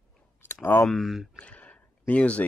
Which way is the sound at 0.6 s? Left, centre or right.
Left.